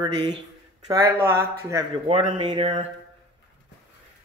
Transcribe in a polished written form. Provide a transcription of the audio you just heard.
Already dry locked. You have your water meter.